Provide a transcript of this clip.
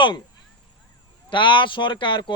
তা সরকার।